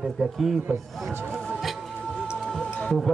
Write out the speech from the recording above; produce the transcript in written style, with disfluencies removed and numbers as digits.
Desde aquí, pues, un